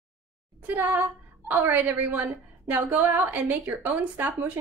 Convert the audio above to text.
Ta-da! All right, everyone. Now go out and make your own stop motion.